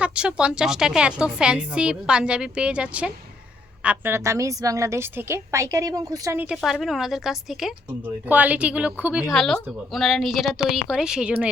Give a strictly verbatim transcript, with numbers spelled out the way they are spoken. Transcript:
সাতশো পঞ্চাশ টাকা এত ফ্যান্সি পাঞ্জাবি পেয়ে যাচ্ছেন আপনারা তামিজ বাংলাদেশ থেকে। পাইকারি এবং খুচরা নিতে পারবেন ওনাদের কাছ থেকে। কোয়ালিটিগুলো খুবই ভালো, ওনারা নিজেরা তৈরি করে, সেই জন্য।